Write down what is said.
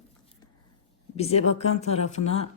Bize bakan tarafına.